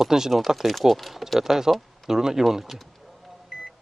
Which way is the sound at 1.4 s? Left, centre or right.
Centre.